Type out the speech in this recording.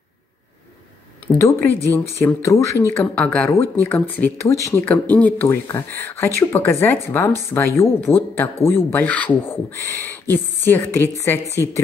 Добрый день всем труженикам, огородникам, цветочникам и не только. Хочу показать вам свою вот такую большуху. Из всех 33